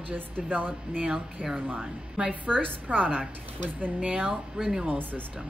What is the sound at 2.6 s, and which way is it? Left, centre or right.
A woman's voice, right.